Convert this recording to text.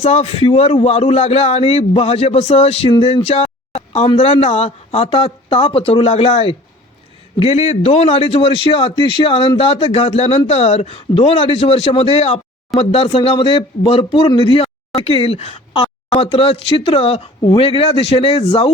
चा फ्युअर वाढू लागला आणि भाजपसह शिंदेच्या आमदारांना आता ताप चढू लागलाय. गेली 2-2.5 वर्षे अतिशय आनंदात घातल्यानंतर 2-2.5 वर्षामध्ये मतदारसंघामध्ये भरपूर निधी देखील मात्र चित्र वेगळ्या दिशेने जाऊ.